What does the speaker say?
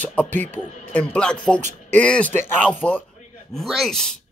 Of people. And black folks is the alpha race.